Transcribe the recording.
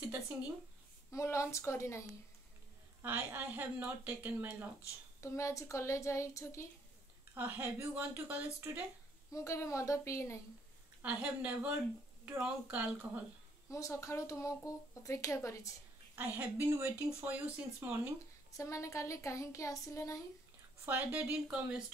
Sita singing. ମୁଁ launch କରିନାହିଁ। I have not taken my lunch. ତୁମେ ଆଜି କଲେଜ ଯାଇଛ କି? Have you gone to college today? ମୁଁ କେବେ ମଦ ପିଇନାହିଁ। I have never drunk alcohol. ମୁଁ ସକାଳୁ ତୁମକୁ ଅପେକ୍ଷା କରିଛି। I have been waiting for you since morning. ସେମାନେ କାଲି କାହିଁକି ଆସିଲେ ନାହିଁ? Why they didn't come yesterday?